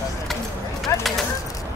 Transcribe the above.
Is that hair?